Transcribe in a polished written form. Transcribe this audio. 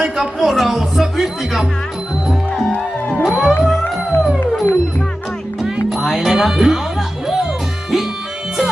ให้กับพวกเราสักนิดสิครับ ไปเลยครับเอาละฮิ